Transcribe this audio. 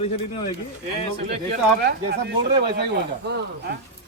परेशानी नहीं होगी। जैसा आप जैसा बोल रहे हैं वैसा ही होगा।